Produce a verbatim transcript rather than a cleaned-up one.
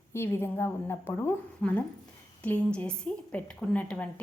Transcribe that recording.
ఈ విధంగా ఉన్నప్పుడు మనం క్లీన్ చేసి పెట్టుకున్నటువంటి.